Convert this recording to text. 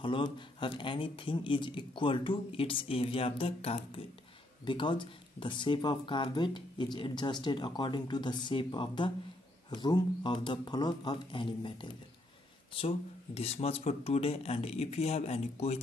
Floor of anything is equal to its area of the carpet, because the shape of carpet is adjusted according to the shape of the room of the floor of any material. So this much for today, and if you have any question.